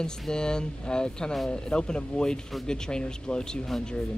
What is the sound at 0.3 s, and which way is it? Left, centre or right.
Speech, centre.